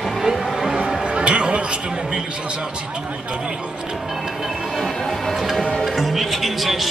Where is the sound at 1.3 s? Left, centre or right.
Right.